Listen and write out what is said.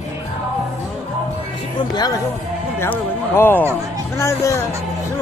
Oh.